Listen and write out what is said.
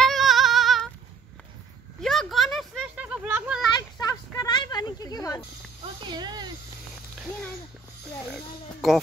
Hello, यो Ganesh श्रेष्ठको भ्लगमा like, subscribe अनि के के भन्छ। ओके, हेर। कफ।